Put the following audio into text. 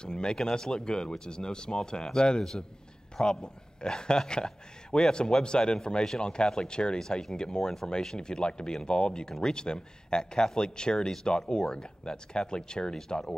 And making us look good, which is no small task. That is a problem. We have some website information on Catholic Charities, how you can get more information if you'd like to be involved. You can reach them at catholiccharities.org. That's catholiccharities.org.